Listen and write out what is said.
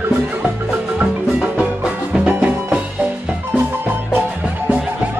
(no speech)